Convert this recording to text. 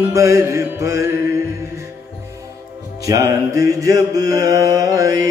पर चांद जब आए।